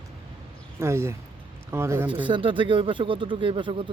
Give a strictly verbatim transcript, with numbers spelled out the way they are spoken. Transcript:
এই যে আমাদের এখান থেকে। সেন্টার থেকে ওই পাশে কতটুকু, এই পাশে কত?